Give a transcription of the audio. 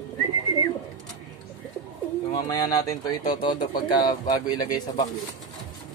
So mamaya natin to itotodo pagka bago ilagay sa box.